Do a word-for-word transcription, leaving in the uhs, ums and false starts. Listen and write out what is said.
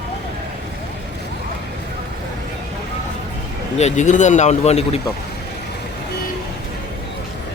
இங்கே ஜிகிருதண்டா வந்து வேண்டி குடிப்போம்.